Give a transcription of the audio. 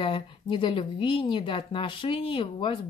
Не до любви, не до отношений, у вас.